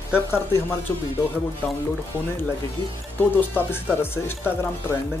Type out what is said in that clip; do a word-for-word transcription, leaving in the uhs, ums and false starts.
Tap करते ही हमारी जो वीडियो है वो डाउनलोड होने लगेगी। तो दोस्तों आप इसी तरह से इंस्टाग्राम ट्रेंडिंग।